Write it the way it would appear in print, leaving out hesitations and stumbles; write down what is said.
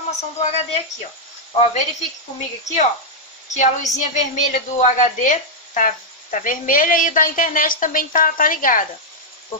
Informação do HD aqui, ó. Ó, verifique comigo aqui, ó, que a luzinha vermelha do HD tá vermelha e da internet também tá ligada.